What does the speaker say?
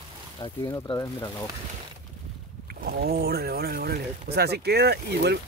Aquí viene otra vez, mira la hoja. Órale, órale, órale. O sea, así queda y vuelve.